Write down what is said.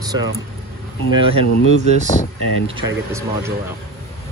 So I'm gonna go ahead and remove this and try to get this module out.